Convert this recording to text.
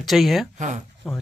बच्चा ही है। हाँ।